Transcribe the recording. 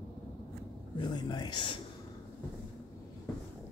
Really nice.